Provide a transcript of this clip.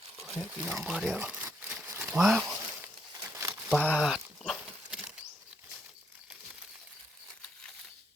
พอแล้วพี่น้อง พอแล้ว ว้าว ปาด